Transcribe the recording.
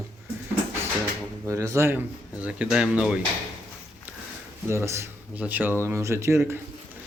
Все вирізаємо і закидаємо новий. Зараз зачалили ми вже тірик.